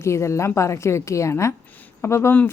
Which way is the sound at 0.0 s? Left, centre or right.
Left.